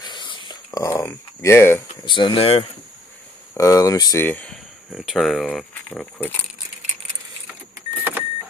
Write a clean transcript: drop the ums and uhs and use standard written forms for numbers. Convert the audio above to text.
Yeah, it's in there. Let me see. Let me turn it on real quick.